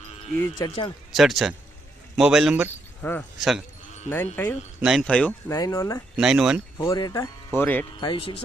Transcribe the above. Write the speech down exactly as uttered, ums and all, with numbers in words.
ಈ Chadchan. Chadchan. Mobile number? ಹಾಂ. सांगा. Nine five. Nine five. Nine one. Nine one. Four eight. Four eight. Five six.